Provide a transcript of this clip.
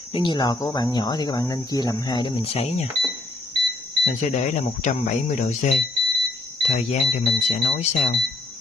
Nếu như lò của các bạn nhỏ thì các bạn nên chia làm hai để mình sấy nha. Mình sẽ để là 170 độ C. Thời gian thì mình sẽ nói sau.